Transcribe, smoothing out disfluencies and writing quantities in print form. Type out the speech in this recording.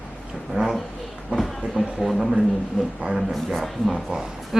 เสร็จแล้วมันไปตรงโคนแล้วมันเหมือนปลายแหลมๆยาวขึ้นมากว่า